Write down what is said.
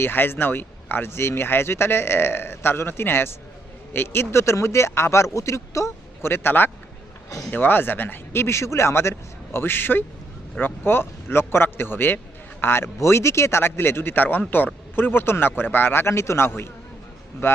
হায়েজ না হই, আর যে মেয়ে হায়েজ হয় তাহলে তার জন্য 3 হায়েজ। এই ইদ্দতের মধ্যে আবার অতিরিক্ত করে তালাক দেওয়া যাবে না। এই বিষয়গুলো আমাদের অবশ্যই লক্ষ্য রাখতে হবে। আর বৈদিকে তালাক দিলে যদি তার অন্তর পরিবর্তন না করে বা রাগান্বিত না হই বা